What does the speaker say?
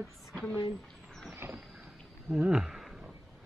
Come in. Yeah.